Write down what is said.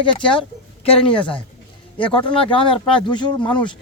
Chair কেড়ে নিয়ে যায়। এ ঘটনা গ্রামের প্রায় 200 মানুষ।